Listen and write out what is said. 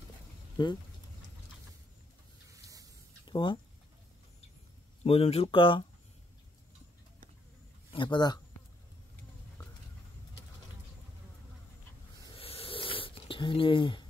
응? 좋아? 뭐 좀 줄까? 예쁘다. 천이.